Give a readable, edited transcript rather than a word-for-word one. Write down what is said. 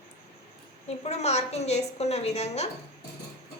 ఇప్పుడు మార్కింగ్ చేసుకున్న విధంగా.